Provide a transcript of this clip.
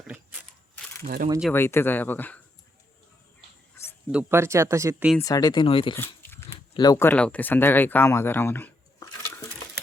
घर म्हणजे वैतेच आहे बघा. दुपारचे आताशे 3, 3:30 होईल. लवकर लावते, संध्याकाळी काम आहे जरा म्हणून.